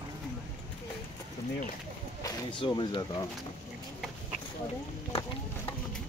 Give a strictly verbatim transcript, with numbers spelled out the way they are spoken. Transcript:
So mei so mei za ta.